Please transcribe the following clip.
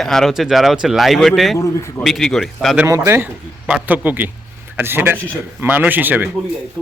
আর হচ্ছে যারা হচ্ছে লাইভ ওয়েটে বিক্রি করে তাদের মধ্যে পার্থক্য কি? আচ্ছা, সেটা মানুষ হিসেবে।